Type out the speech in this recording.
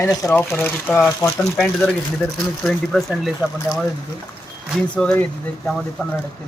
आहे ना sir offer. Cotton pant जर घेतली तर तुम्ही 20% लेस आपण त्यामध्ये देतो. जीन्स वगैरे घेतली तरी त्यामध्ये 15%.